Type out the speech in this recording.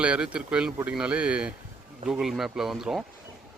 திருக்கோயில்னு போட்டிங்கனாலே Google மேப்பில் வந்துடும்.